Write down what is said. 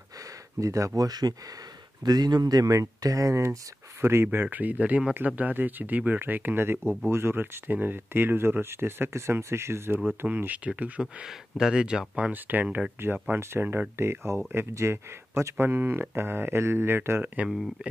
دی، دا پوه شوې. د دې نوم دی مینټیننس فری بیټری. د دې مطلب دا دی چې دې بیټرۍ کې نه د اوبو ضرورت شته، نه د تیلو ضرورت شته، څه قسم څه شي ضرورت هم نشته، ټیک شو. دا د جاپان سټینډرډ دی او FJ 55 L لیټر M.